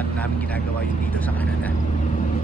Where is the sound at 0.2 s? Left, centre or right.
Centre.